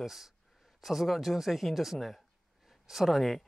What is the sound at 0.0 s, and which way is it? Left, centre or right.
Speech, centre.